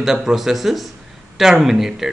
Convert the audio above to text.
The process is terminated.